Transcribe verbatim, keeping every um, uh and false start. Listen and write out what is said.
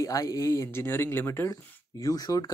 I A Engineering Limited, you should.